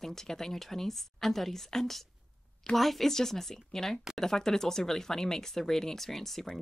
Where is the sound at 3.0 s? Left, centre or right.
Centre.